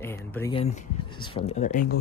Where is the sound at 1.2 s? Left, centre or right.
Centre.